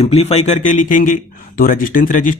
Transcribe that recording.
Simplify करके लिखेंगे तो रेजिस्टेंस।